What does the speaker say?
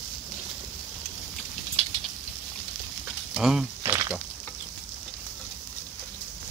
맛있다.